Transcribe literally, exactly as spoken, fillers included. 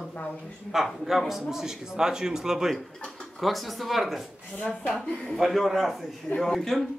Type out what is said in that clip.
A, gavosi mūsiškis. Ačiū Jums labai. Koks Jūsų vardas? Rasa. Valio Rasai. Jo.